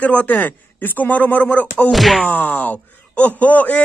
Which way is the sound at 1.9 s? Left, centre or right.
Centre.